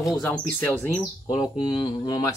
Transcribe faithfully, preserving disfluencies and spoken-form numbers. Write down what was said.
Vou usar um pincelzinho, coloco um, uma